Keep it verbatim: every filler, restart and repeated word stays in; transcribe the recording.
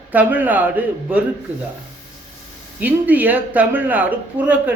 தமிழ்நாடு வெறுக்குதா? இந்திய தமிழ்நாடு புறக்கணி.